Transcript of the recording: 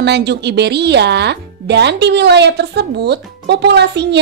Semenanjung Iberia dan di wilayah tersebut populasinya